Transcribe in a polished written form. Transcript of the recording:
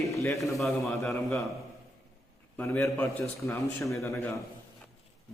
లేఖన భాగం ఆధారంగా మనం ఏర్పాటు చేసుకున్న అంశం ఏదనగా,